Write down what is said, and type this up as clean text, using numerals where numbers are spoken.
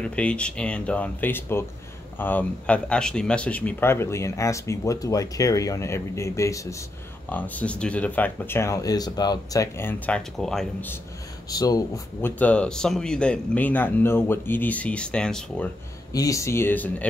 Page and on Facebook have actually messaged me privately and asked me what do I carry on an everyday basis, since due to the fact my channel is about tech and tactical items. So with some of you that may not know what EDC stands for, EDC is an